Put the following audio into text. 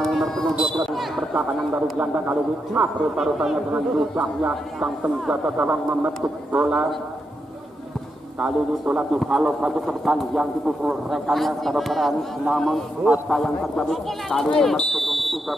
Nomor 12 pertahanan dari gelandang kali ini. Rupa-rupanya dengan mudahnya sang penjaga gawang memetik bola. Kali ini bola dihalau saja ke depan yang dituju rekannya saudara Anis. Namun apa yang terjadi kali ini nomor 13.